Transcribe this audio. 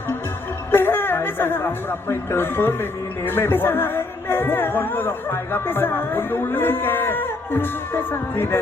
แม่ ไป แม่สหาย ไม่กลับกลับไม่เจอฟื้นไม่มีหนีไม่พ้น แม่สหายแม่ ทุกคนก็ต้องไปครับไม่ว่าคนดูหรือลิเก แม่สหาย ที่แ